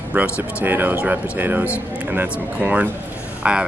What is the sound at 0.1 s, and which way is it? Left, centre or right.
Speech, right.